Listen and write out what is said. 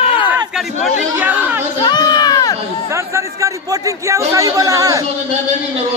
इसका रिपोर्टिंग किया हूँ सर, इसका रिपोर्टिंग किया हूँ, सही बोला है। मैं भी नर्वस।